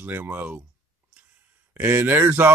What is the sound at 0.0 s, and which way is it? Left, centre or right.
Speech, right.